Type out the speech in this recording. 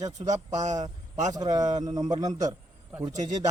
त्याच्यात सुद्धा 5 नंबरनंतर पुढचे जे 10.